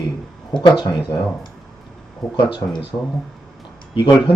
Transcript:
호가창에서요. 호가창에서 이걸.